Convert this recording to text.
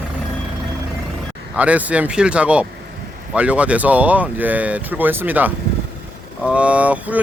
RSM 휠 작업 완료가 돼서 이제 출고했습니다. 후륜.